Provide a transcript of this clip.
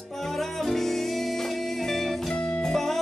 Para mí.